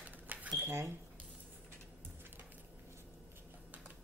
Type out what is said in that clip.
Okay?